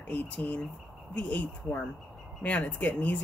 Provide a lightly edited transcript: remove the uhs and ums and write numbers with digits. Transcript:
18, the eighth worm. Man, it's getting easier.